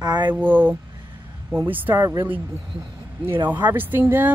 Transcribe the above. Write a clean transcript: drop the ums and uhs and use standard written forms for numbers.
I will, when we start really, you know, harvesting them,